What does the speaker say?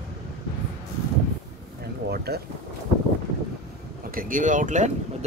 And water. Okay, give outline with